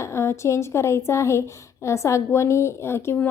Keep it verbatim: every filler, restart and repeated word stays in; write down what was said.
Change करायचं आहे. सागवानी किंवा.